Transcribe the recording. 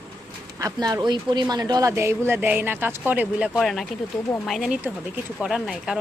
আপনার ওই পরিমাণে ডলা দেয় বলে দেয় না, কাজ করে বলে করে না, কিন্তু তবুও মাইনে নিতে হবে, কিছু করার নাই। কারণ।